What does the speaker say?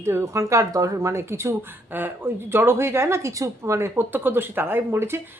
ওখানকার মানে কিছু ওই জড়ো হয়ে যায় না কিছু মানে প্রত্যক্ষদর্শী, তারাই বলেছে।